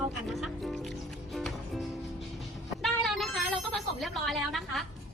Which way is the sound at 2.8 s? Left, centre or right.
Centre.